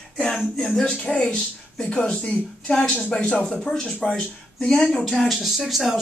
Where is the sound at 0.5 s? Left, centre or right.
Centre.